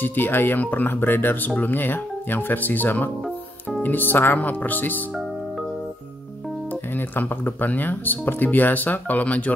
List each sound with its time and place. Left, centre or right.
0.0 s speech: left
7.0 s speech: left